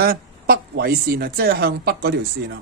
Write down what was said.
咧，北緯線啊，即係向北嗰條線啊。